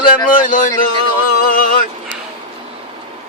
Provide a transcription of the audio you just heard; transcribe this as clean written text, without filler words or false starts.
Lay lay lay.